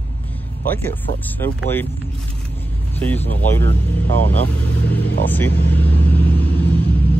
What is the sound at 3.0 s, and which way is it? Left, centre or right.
Speech, centre.